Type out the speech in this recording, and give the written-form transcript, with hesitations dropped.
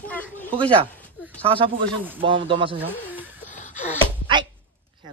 ফুকাইছা? চাওঁ চাওঁ, ফুকাইচোন, দম আছে চাওঁ।